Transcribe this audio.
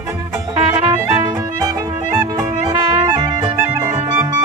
(no speech)